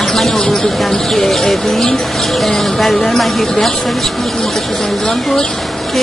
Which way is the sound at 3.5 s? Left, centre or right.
Centre.